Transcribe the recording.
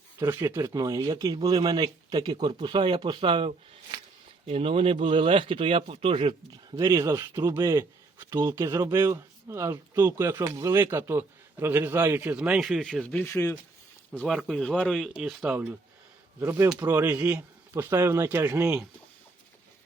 Трьохчетвертної. Якісь були в мене такі корпуса, я поставив. Ну, вони були легкі, то я теж вирізав з труби втулки зробив. А втулку, якщо велика, то розрізаю чи зменшую, чи збільшую, зваркою зварою і ставлю. Зробив прорізі, поставив натяжний.